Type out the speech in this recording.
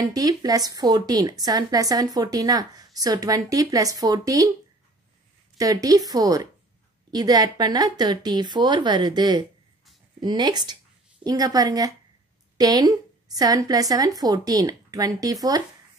20 plus 14, 7 plus 7 14? So 20 plus 14 34. இது add பண்ணால் 34 வருது. நெக்ஸ்ட் இங்கே பாருங்க, 10 7 plus 7 14, 24.